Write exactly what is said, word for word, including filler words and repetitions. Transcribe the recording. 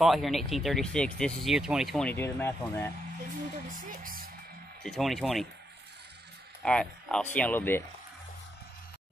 Fought here in eighteen thirty-six. This is year twenty twenty. Do the math on that. eighteen thirty-six. To twenty twenty. Alright, I'll see you in a little bit.